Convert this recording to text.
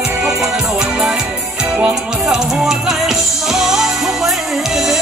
ก็พอจะโดนใจ หวังว่าเจ้าหัวใจน้องคงไม่มี